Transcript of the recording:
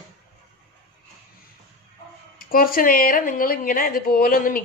കുറച്ച് നേരം നിങ്ങൾ ഇങ്ങനെ ഇതുപോലെ ഒന്ന്